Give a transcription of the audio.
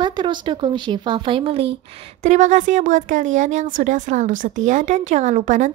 Terus dukung Syifa Family. Terima kasih ya buat kalian yang sudah selalu setia dan jangan lupa nanti.